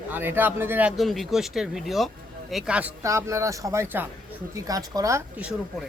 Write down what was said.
আর এটা আপনাদের একদম রিকোয়েস্টের ভিডিও। এই কাজটা আপনারা সবাই চান, সুতি কাজ করা টিস্যুর উপরে।